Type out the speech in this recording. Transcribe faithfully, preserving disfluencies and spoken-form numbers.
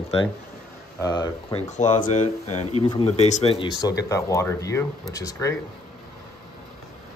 Thing. Uh, queen closet, and even from the basement, you still get that water view, which is great.